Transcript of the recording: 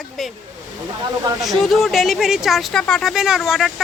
লাগবে। শুধু ডেলিভারি চার্জটা পাঠাবেন আর অর্ডারটা।